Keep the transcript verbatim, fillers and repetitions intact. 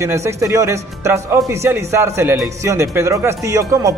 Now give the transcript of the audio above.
Exteriores tras oficializarse la elección de Pedro Castillo como